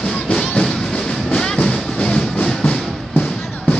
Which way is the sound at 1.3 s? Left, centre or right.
Centre.